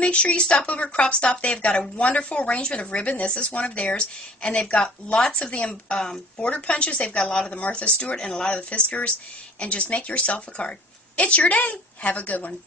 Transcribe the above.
Make sure you stop over at Cropstop. They've got a wonderful arrangement of ribbon. This is one of theirs. And they've got lots of the border punches. They've got a lot of the Martha Stewart and a lot of the Fiskars. And just make yourself a card. It's your day. Have a good one.